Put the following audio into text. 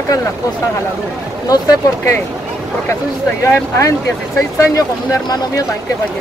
Sacan las cosas a la luz. No sé por qué, porque eso sucedió hace 16 años con un hermano mío también que falleció.